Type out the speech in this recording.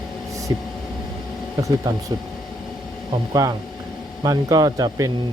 10 ก็คือต่ำสุดความกว้าง มันก็จะเป็น